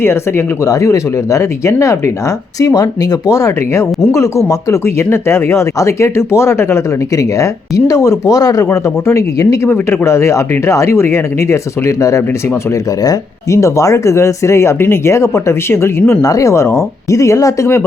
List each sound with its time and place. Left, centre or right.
0.0 s speech: left
0.7 s speech: left
2.6 s speech: left
8.7 s speech: left
9.6 s speech: left
13.5 s speech: left
16.2 s speech: left